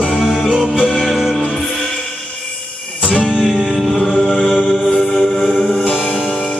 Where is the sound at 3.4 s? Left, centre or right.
Centre.